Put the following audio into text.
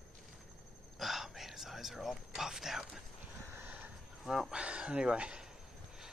Oh man, his eyes are all puffed out. Well, anyway.